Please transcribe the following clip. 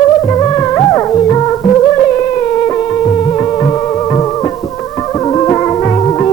Futile ফুলে রে।